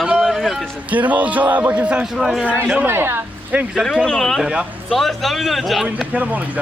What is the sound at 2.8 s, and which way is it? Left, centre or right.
Music, right.